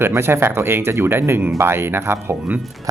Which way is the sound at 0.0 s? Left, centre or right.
Right.